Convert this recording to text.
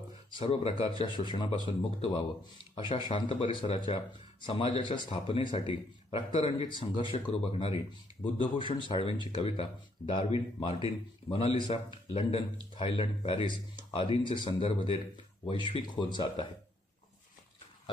सर्व प्रकारच्या शोषणापासून मुक्त व्हावं अशा शांत परिसराच्या समाजाच्या स्थापनेसाठी रक्तरंजित संघर्ष करू बघणारी बुद्धभूषण साळवेंची कविता Darwin, Martin, Mona Lisa, London, Thailand, Paris आदींचे संदर्भ देत वैश्विक होत जात आहे.